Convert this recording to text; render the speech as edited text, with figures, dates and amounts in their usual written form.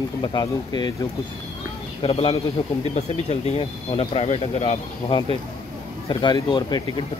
को बता दूं कि जो कुछ करबला में कुछ हुकूमती बसें भी चलती हैं और ना प्राइवेट, अगर आप वहाँ पे सरकारी तौर पे टिकट।